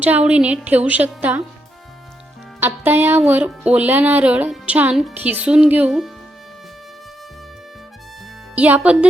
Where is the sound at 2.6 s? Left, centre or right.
Centre.